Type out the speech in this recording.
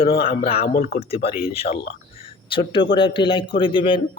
আমরা আমল করতে পারি ইনশাল্লাহ। ছোট্ট করে একটি লাইক করে দিবেন।